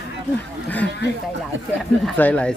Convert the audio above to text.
ใส่หลายแซ่บหลาย ใส่หลาย